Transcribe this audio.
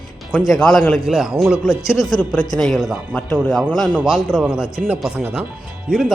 கொஞ்ச காலங்களுக்குள்ள அவங்களுக்குள்ள சிறு சிறு பிரச்சனைகள் தான். மற்றவர் அவங்களாம் இன்னும் வாழ்கிறவங்க தான், சின்ன பசங்க தான்.